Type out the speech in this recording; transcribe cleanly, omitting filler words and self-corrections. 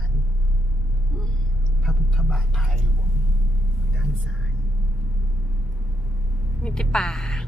พระพุทธบาทพายหลวง ด้านซ้าย มีแต่ป่า